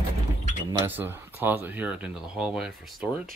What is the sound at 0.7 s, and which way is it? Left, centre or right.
Speech, centre.